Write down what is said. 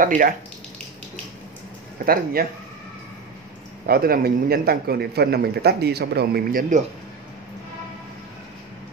Tắt đi đã, phải tắt đi nhá. Đó, tức là mình muốn nhấn tăng cường điện phân là mình phải tắt đi, xong bắt đầu mình mới nhấn được.